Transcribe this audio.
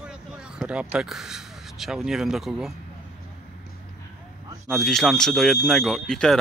Chrapek chciał, nie wiem do kogo. Nadwiślan 3-1 i teraz.